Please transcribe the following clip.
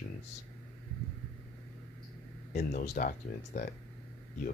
In those documents that you